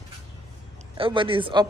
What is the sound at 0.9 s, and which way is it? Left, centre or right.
Speech, centre.